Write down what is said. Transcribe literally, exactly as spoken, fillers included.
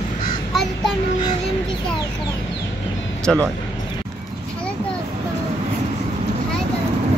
अज तुहानू म्यूजियम की सैर कराएं। चलो आ। हेलो दोस्तों, हाय दोस्तों।